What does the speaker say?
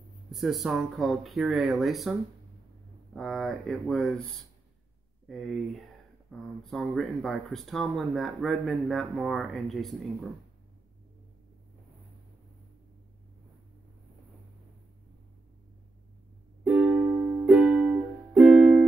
This is a song called Kyrie Eleison. It was a song written by Chris Tomlin, Matt Redman, Matt Maher, and Jason Ingram.